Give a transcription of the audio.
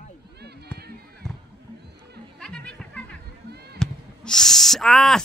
Ah.